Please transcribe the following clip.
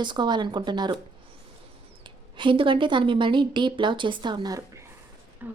చేసుకోవాలనుకుంటున్నారు. ఎందుకంటే తను మిమ్మల్ని డీప్ లవ్ చేస్తూ ఉన్నారు.